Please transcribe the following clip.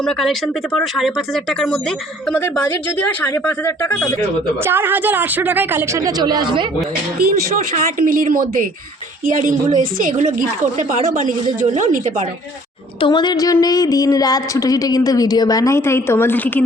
তোমরা কালেকশন পেতে পারো ৫,৫০০ টাকার মধ্যে। তোমাদের বাজেট যদি হয় ৫,৫০০ টাকা, তবে ৪,৮০০ টাকায় কালেকশনটা চলে আসবে। ৩৬০ মিলির মধ্যে ইয়াররিংগুলো এসছে, এগুলো গিফট করতে পারো বা নিজেদের জন্য নিতে পারো। তোমাদের জন্যই দিন রাত ছুটে ছুটে কিন্তু ভিডিও বানাই, তাই তোমাদেরকে কিন্তু।